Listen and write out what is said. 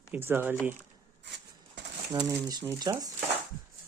І взагалі на нинішній час.